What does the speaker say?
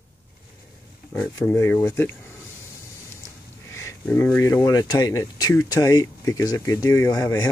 aren't familiar with it. Remember, you don't want to tighten it too tight, because if you do, you'll have a